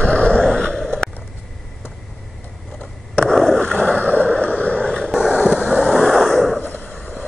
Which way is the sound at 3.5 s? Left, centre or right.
Left.